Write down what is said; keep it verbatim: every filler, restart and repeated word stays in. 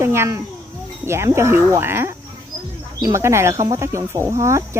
Cho nhanh, giảm cho hiệu quả. Nhưng mà cái này là không có tác dụng phụ hết.